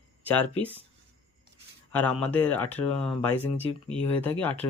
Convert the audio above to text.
4 piece. আর আমাদের 18-22 ইঞ্চি হয়ে থাকে, 18।